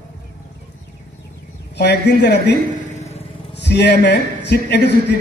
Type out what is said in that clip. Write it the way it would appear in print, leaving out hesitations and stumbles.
Hoyek din jeredi CEM-e, Chief Executive